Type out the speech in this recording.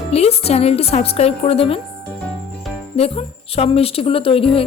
Please চ্যানেলটি subscribe করে দেবেন। দেখুন সব মিষ্টিগুলো তৈরি হয়ে।